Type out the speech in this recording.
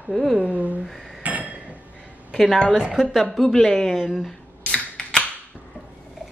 Ooh. Okay, now let's put the buble in.